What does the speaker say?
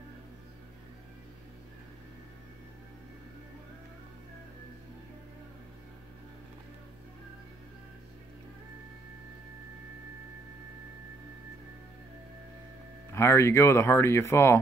The higher you go, the harder you fall.